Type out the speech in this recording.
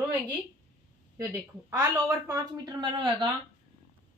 रहेंगी। ये देखो, all over 5 metre में रहेगा।